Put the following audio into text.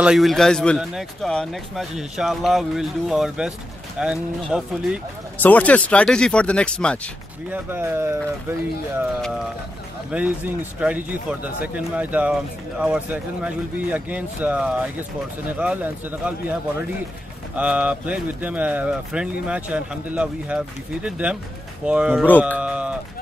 You will guys will. The next match, inshallah, we will do our best and hopefully. So what's your strategy for the next match? We have a very amazing strategy for the second match. Our second match will be against, I guess, for Senegal, and Senegal we have already played with them a friendly match, and alhamdulillah we have defeated them for. Mabruk.